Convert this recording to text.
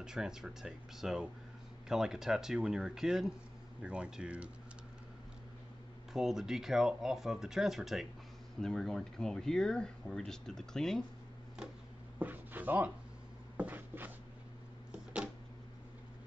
Transfer tape. So kind of like a tattoo when you're a kid, you're going to pull the decal off of the transfer tape. And then we're going to come over here where we just did the cleaning, put it on.